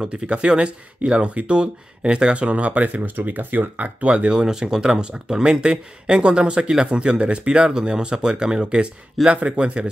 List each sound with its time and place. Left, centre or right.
0.2 s speech: right
3.0 s speech: right
4.1 s speech: right